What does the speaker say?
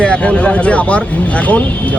এখন রয়েছে আবার এখন।